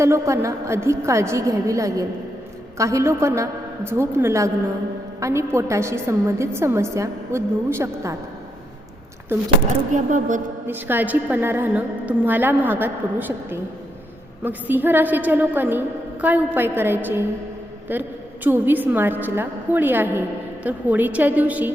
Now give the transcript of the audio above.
लोकांना अधिक काळजी घ्यावी लागेल. काही लोकांना झोप न लागणं आणि पोटाशी संबंधित समस्या उद्भवू शकतात. तुमच्या आरोग्याबाबत निष्काळजीपणा राहणं तुम्हाला महागात पडू शकते. मग सिंह राशीच्या लोकांनी काय उपाय करायचे? तर 24 मार्चला होळी आहे, तर होळीच्या दिवशी.